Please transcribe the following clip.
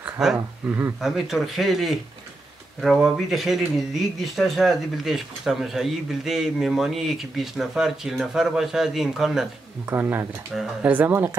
همینطور خیلی روابط خیلی نزدیک داشته شه، از این بلدهش پخته میشه. این بلده میمانی که 20 نفر، 40 نفر باشه، از این امکان نداره. امکان نداره. در زمان.